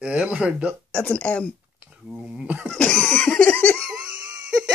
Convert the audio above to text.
M or a W? That's an M. Whom?